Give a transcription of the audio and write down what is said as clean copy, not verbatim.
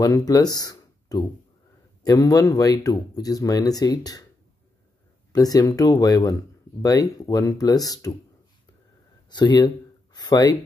1 plus 2, m1 y2, which is minus 8, plus m2 y1 by 1 plus 2. So here 5